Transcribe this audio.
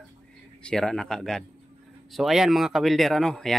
Sira na kaagad. So ayan mga kawilder, ano, ayan.